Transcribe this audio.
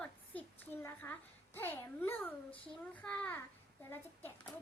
ด 10 ชิ้นนะคะ แถม 1 ชิ้นค่ะ เดี๋ยวเราจะแกะให้